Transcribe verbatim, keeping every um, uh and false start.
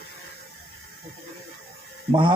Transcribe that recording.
महा.